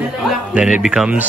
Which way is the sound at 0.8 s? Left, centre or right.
Centre.